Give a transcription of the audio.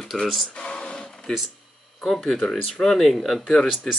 This computer is running, and there is this